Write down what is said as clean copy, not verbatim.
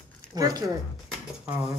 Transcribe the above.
What? Picture. Oh.